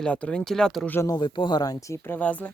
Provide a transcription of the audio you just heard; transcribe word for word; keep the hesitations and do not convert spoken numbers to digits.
Вентилятор. Вентилятор уже новий, по гарантії привезли.